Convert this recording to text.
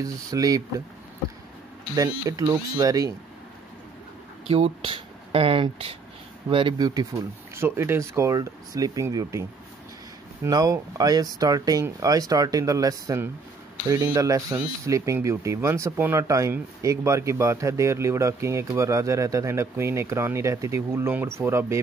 Slept, then it looks very cute and very beautiful. So it is called Sleeping Beauty. Now I start in the lesson, reading the lesson Sleeping Beauty. Once upon a time, एक बार की बात है, there lived a king, एक बार राजा रहता था, and a queen, एक रानी रहती थी, who longed for a baby.